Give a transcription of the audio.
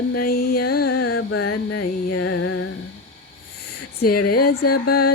বানাইয়া বানাইয়া ছেড়ে যাবা।